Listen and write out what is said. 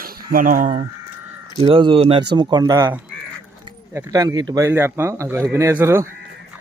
మనం ఈరోజు నరసింహకొండ ఎక్కడానికి ఇటు బయలుదేరుతున్నాం. అది ఎబినేజరు.